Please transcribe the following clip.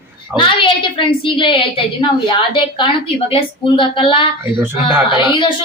ನಾವ್ ಹೇಳ್ತೀವಿ ಫ್ರೆಂಡ್ಸ್, ಈಗಲೇ ಹೇಳ್ತಾ ಇದೀವಿ, ನಾವು ಯಾವ್ದೇ ಕಾರಣಕ್ಕೂ ಇವಾಗ್ಲೇ ಸ್ಕೂಲ್ಗೆ ಹಾಕಲ್ಲ. 5 ವರ್ಷ ಗಂಟ ಹಾಕಲ್ಲ. 5 ವರ್ಷ.